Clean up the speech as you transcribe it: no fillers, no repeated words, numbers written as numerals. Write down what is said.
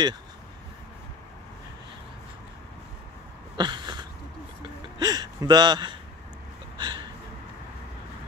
Да.